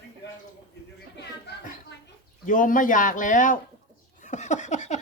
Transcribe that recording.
โยมไม่อยากแล้ว